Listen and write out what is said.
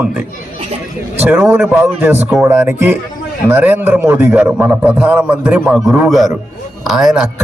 ఉంది. చెరువుని బాగు చేసుకోవడానికి నరేంద్ర మోదీ గారు, మన ప్రధానమంత్రి, మా గురువు గారు, ఆయన.